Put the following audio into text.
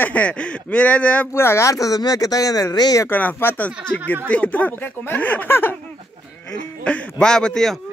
Mire, ese es pura garza, se mira que están en el río con las patas chiquititas. ¿Qué comer? Vaya, pues, tío.